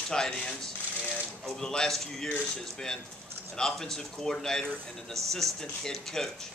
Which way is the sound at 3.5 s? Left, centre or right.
Centre.